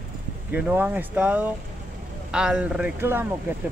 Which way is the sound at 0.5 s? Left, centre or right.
Centre.